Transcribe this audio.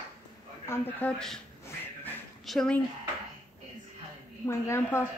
On the couch, chilling. My grandpa.